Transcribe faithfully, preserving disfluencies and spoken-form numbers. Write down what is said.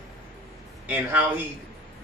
And how he.